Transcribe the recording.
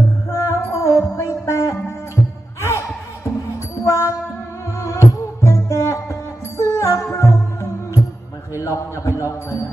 เข้าไปแตะ หวัง จะแกะเสื้อคลุม มันเคยลองอย่าไปลองเลย